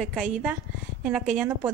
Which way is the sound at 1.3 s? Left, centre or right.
Centre.